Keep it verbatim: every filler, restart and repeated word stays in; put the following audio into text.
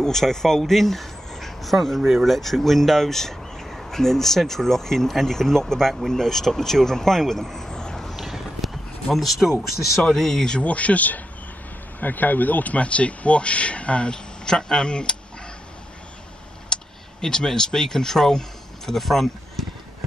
Also fold in, front and rear electric windows, and then the central locking, and you can lock the back window, stop the children playing with them. On the stalks, this side here use your washers, okay, with automatic wash, uh, um, intermittent speed control for the front.